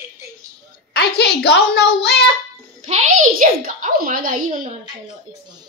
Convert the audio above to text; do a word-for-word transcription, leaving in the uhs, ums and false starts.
I can't go nowhere. Paige, just go. Oh my God, you don't know how to play no Xbox.